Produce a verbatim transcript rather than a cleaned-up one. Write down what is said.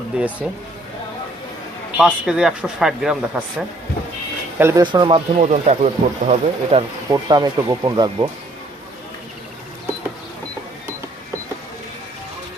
দিয়েছি, পাঁচ কেজি একশো ষাট গ্রাম দেখাচ্ছে। ক্যালিব্রেশনের মাধ্যমে ওজনটা অ্যাকুরেট করতে হবে। এটার কোডটা আমি একটু গোপন রাখবো।